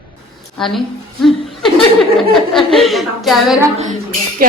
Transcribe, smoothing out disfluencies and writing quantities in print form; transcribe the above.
आणि कॅमेरा.